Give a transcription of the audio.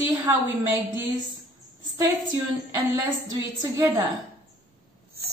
See how we make this? Stay tuned and let's do it together.